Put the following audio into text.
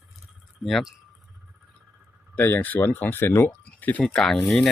นี่ครับ ได้อย่างสวนของเสนุที่ทุ่งกลางอย่างนี้แน่